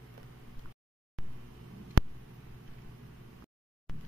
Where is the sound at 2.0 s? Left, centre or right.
Right.